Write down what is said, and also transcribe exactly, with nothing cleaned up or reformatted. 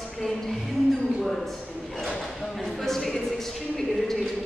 Explained Hindu words in here. And firstly, it's extremely irritating.